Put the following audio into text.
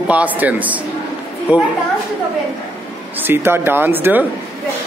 Past tense. Sita danced the well. Sita danced.